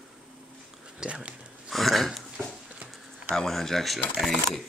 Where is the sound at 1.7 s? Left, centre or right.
Centre.